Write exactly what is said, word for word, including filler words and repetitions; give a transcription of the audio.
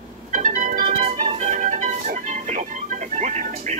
Oh, hello. Good evening.